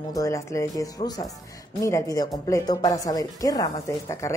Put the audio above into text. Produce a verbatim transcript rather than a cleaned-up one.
Mundo de las leyes rusas. Mira el video completo para saber qué ramas de esta carrera.